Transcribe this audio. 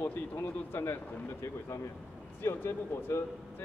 地，通通都是站在我们的铁轨上面，只有这部火车。